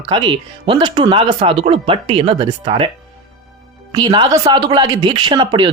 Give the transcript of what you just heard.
ಒಂದಷ್ಟು ನಾಗಸಾಧುಗಳು ಬಟ್ಟೆಯನ್ನು ಧರಿಸ್ತಾರೆ. ಈ ನಾಗಸಾಧುಗಳಾಗಿ ದೀಕ್ಷೆಯನ್ನು ಪಡೆಯೋದು.